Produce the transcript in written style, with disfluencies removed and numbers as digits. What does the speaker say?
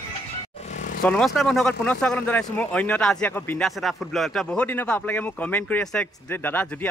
চ' নমস্কাৰ বন্ধুসকল, পুনৰ স্বাগতম জনাইছোঁ মোৰ অন্য এটা আজি আকৌ বিন্দাছ এটা ফুড ব্লগ। তো বহুত দিনৰ পৰা আপোনালোকে মোক কমেণ্ট কৰি আছে যে দাদা, যদি।